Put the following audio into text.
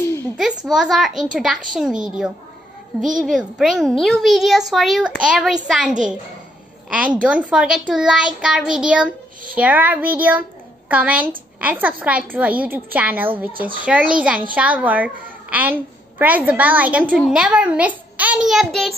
This was our introduction video. We will bring new videos for you every Sunday. And don't forget to like our video, share our video, comment and subscribe to our YouTube channel, which is Shirley's and Shal World, and press the bell icon to never miss any updates.